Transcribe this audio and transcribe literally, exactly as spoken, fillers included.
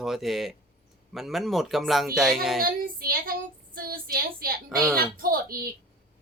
ท้อแท้มันมันหมดกำลังใจไง เสียทั้งเงินเสียทั้งชื่อเสียงเสียได้รับโทษอีก